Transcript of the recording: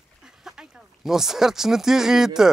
Não acertes na tia Rita.